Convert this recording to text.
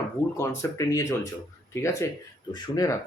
ভুল কনসেপ্টে নিয়ে চলছো, ঠিক আছে? তো শুনে রাখো।